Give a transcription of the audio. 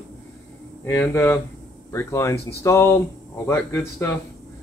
And brake lines installed, all that good stuff.